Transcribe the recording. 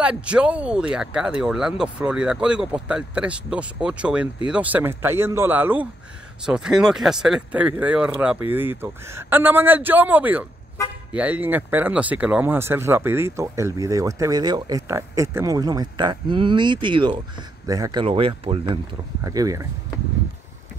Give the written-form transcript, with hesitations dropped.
Joe de acá de Orlando, Florida, código postal 32822. Se me está yendo la luz, so tengo que hacer este video rapidito. Andamos en el Joe-Mobile y hay alguien esperando, así que lo vamos a hacer rapidito el video. Este video este móvil está nítido. Deja que lo veas por dentro. Aquí viene.